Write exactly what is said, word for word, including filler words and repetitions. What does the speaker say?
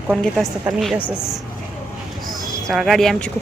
कोण घेत असतात आम्ही तसंच. चला, गाडी आमची खूप.